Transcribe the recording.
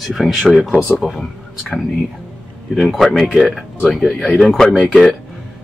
See if I can show you a close-up of him. It's kind of neat. He didn't quite make it. So I can get, yeah, he didn't quite make it.